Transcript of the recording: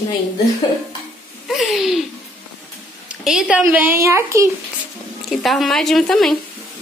Ainda. E também aqui, que tá arrumadinho também.